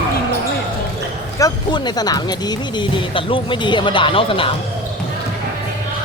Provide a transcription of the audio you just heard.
ยิงลงไม่เห็นชมเลย ก็พูดในสนามไงดีพี่ดีดีแต่ลูกไม่ดีเอามาด่านอกสนาม